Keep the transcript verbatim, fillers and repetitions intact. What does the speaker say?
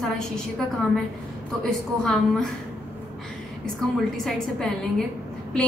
सारा शीशे का काम है, तो इसको हम इसको हम उल्टी साइड से पहन लेंगे। प्लेन।